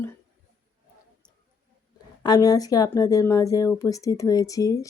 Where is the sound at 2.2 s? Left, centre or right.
Centre.